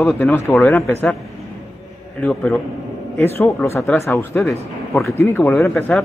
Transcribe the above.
Tenemos que volver a empezar. Le digo, pero eso los atrasa a ustedes, porque tienen que volver a empezar.